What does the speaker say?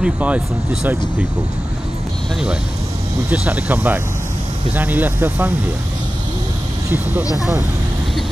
Only buy from disabled people. Anyway, we just had to come back because Annie left her phone here. She forgot her phone.